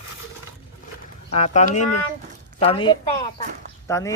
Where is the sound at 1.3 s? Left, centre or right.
Left.